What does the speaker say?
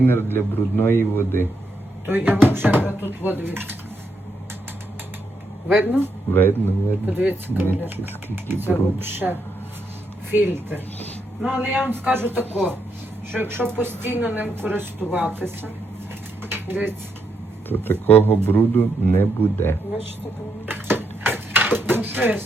Для брудної води. То я взагалі тут от дивіться. Видно? Видно, видно. Подивіться, кавалерка. Дивіться, скільки Це бруду. взагалі фільтр. Ну, але я вам скажу тако, що якщо постійно ним користуватися, дивіться, То такого бруду не буде. Бачите, кавалерка? Ну що я